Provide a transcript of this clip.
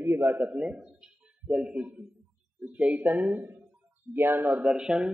ये बात अपने चलती थी। चैतन्य, ज्ञान और दर्शन।